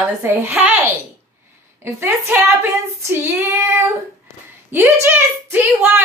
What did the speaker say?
They say, hey, if this happens to you, you just DYOR.